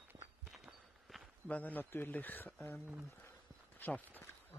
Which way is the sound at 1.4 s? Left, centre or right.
Left.